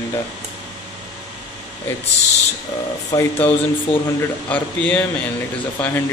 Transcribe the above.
it's 5400 RPM, and it is a 500